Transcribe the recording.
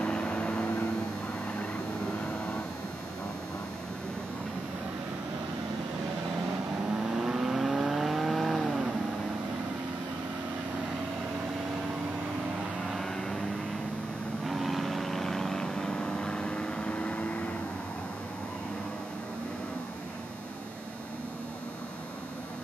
(no speech)